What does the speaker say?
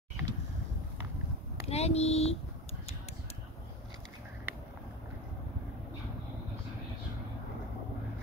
Granny.